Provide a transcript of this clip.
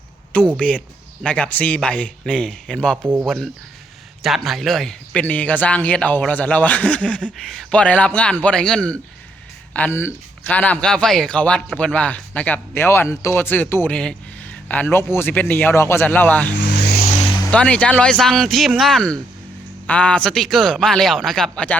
ตู้เบสนะครับ สี่ใบ นี่ เห็นบ่ ปู่เพิ่นจัดให้เลย เป็นหนี้ก็ซ่างเฮ็ดเอา ว่าซั่นลาวว่า พอได้รับงาน พอได้เงิน อันค่าน้ำค่าไฟเข้าวัด เพิ่นว่านะครับ เดี๋ยวอันตัวซื้อตู้นี่ อันหลวงปู่สิเป็นหนี้เอาดอก ว่าซั่นลาวว่า ตอนนี้อาจารย์ลอยสั่งทีมงานสติกเกอร์มาแล้วนะครับ อาจารย์